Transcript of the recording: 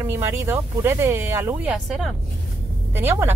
Mi marido puré de alubias era. Tenía buena